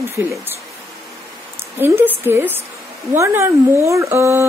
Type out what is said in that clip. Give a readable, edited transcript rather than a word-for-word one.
Village. In this case, one or more